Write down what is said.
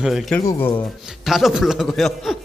결국은 다 덮으려고요.